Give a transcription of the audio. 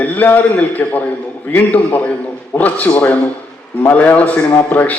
എല്ലാവരും നിൽക്കെ പറയുന്നു, വീണ്ടും പറയുന്നു, ഉറച്ചു പറയുന്നു, മലയാള സിനിമാ പ്രേക്ഷകർ.